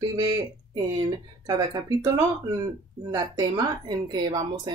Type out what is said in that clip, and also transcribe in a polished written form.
Escribe en cada capítulo la tema en que vamos a